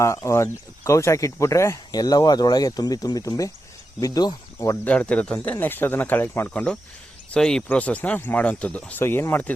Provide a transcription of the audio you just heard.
Couch ಹಾಕಿ ಇಟ್ಬಿಟ್ರೆ ಎಲ್ಲವೂ ಅದರೊಳಗೆ ತುಂಬಿ ತುಂಬಿ ತುಂಬಿ ಬಿದ್ದು ಒದ್ದಾಡ್ತಿರುತ್ತಂತೆ. ನೆಕ್ಸ್ಟ್ ಅದನ್ನು ಕಲೆಕ್ಟ್ ಮಾಡಿಕೊಂಡು ಸೊ ಈ ಪ್ರೋಸೆಸ್ನ ಮಾಡೋವಂಥದ್ದು. ಸೊ ಏನು ಮಾಡ್ತಿದ್ದಾರೆ?